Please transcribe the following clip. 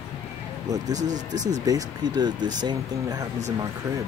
Look, this is basically the same thing that happens in my crib.